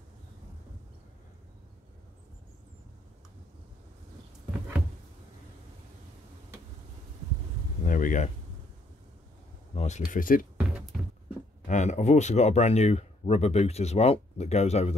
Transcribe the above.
There we go, nicely fitted. And I've also got a brand new rubber boot as well that goes over the